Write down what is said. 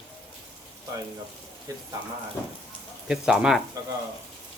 ต่อยกับเพชรสามารถ เพชรสามารถ แล้วก็